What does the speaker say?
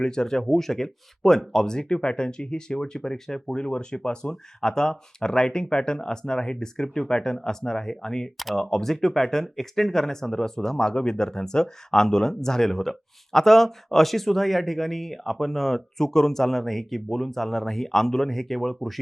चर्चा होऊ शकेल. पण ऑब्जेक्टिव्ह पॅटर्नची ही शेवटची परीक्षा आहे. पुढील वर्षीपासून आता रायटिंग पॅटर्न असणार आहे, डिस्क्रिप्टिव्ह पॅटर्न असणार आहे आणि objective pattern extend करण्यासंदर्भात सुद्धा मागं विद्यार्थ्यांचं आंदोलन झालेलं होतं. आता अशी सुद्धा या ठिकाणी आपण चूक करून चालणार नाही की बोलून चालणार नाही. आंदोलन हे केवळ कृषी